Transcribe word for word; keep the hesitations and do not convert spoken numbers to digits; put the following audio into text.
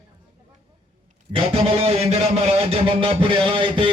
గతంలో ఇందిరమ్మ రాజ్యం ఉన్నప్పుడు ఎలా అయితే.